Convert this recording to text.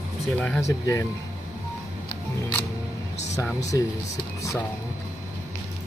450 เยน3 4 12